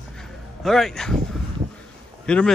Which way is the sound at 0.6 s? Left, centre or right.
Centre.